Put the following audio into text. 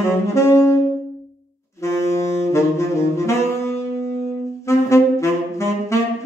(no speech)